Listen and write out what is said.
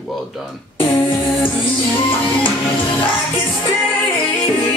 Well done. I can stay.